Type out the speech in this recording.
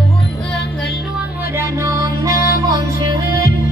เอื้องเงินล่วงระนองหน้ามองชื่น